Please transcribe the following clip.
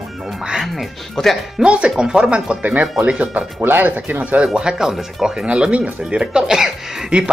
No mames. O sea, no se conforman con tener colegios particulares aquí en la ciudad de Oaxaca donde se cogen a los niños, el director. Y